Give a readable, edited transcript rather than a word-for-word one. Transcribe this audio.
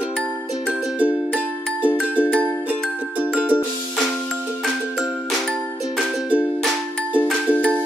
(no speech)